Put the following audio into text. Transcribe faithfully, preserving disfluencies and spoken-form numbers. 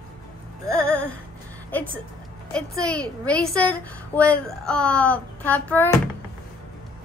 Uh, it's it's a raisin with uh pepper.